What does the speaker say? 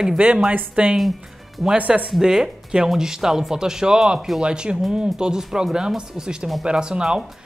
Ver, mas tem um SSD, que é onde instala o Photoshop, o Lightroom, todos os programas, o sistema operacional.